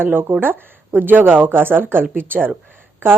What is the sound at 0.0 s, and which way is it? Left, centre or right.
Speech, right.